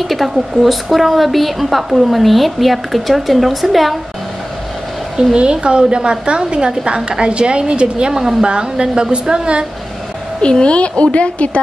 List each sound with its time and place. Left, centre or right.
0.0 s a woman's voice: centre
5.4 s a woman's voice: right
8.1 s speech: centre
8.5 s a woman's voice: right
10.6 s a woman's voice: left